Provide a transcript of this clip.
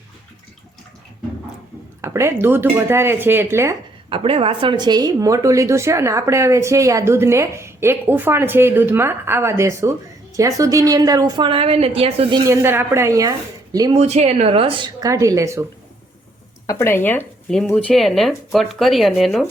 આપણે દૂધ વધારે છે એટલે આપણે વાસણ છે એ મોટું લીધું છે અને આપણે હવે છે એ આ દૂધને એક ઉફાણ છે એ દૂધમાં આવવા દેશું. જ્યાં સુધીની અંદર ઉફાણ આવે ને ત્યાં સુધીની અંદર આપણે અહીંયા લીંબુ છે એનો રસ કાઢી લેશું. આપણે અહીંયા લીંબુ છે એને કટ કરી અને એનો